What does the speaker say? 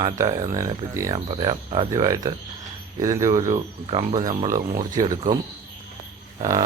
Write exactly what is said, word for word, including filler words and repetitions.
മാറ്റാം എന്നതിനെപ്പറ്റി ഞാൻ പറയാം. ആദ്യമായിട്ട് ഇതിന്റെ ഒരു കമ്പ് നമ്മൾ മുറിച്ചെടുക്കും.